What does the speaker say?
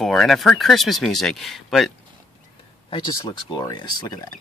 And I've heard Christmas music, but that just looks glorious. Look at that.